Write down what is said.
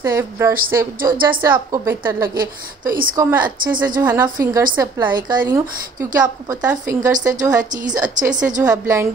से, ब्रश से, जो जैसे आपको बेहतर लगे। तो इसको मैं अच्छे से जो है ना फिंगर से अप्लाई कर रही हूँ, क्योंकि आपको पता है फिंगर से जो है चीज़ अच्छे से जो है ब्लेंड।